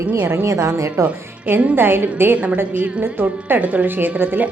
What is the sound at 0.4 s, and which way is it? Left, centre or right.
Speech, right.